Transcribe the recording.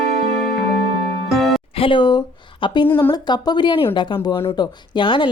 Hello, അപ്പോൾ ഇന്ന് നമ്മൾ കപ്പ ബിരിയാണി ഉണ്ടാക്കാൻ പോവാണ് കേട്ടോ. ഞാനല്ല.